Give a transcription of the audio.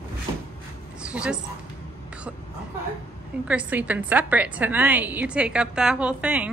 She just, I think we're sleeping separate tonight. You take up that whole thing.